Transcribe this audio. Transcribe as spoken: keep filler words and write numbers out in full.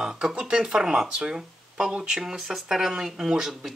Какую-то информацию получим мы со стороны, может быть.